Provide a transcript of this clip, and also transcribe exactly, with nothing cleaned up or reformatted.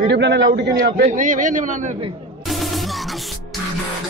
Video बनाना allowed क्यों नहीं यहाँ पे? नहीं भैया, नहीं बनाने देते।